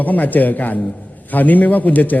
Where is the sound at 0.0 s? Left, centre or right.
Left.